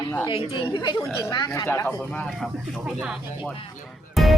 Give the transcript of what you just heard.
เก่งจริงพี่ไพฑูรย์เก่งมากค่ะ อาจารย์ขอบคุณมากครับขอบคุณหมด.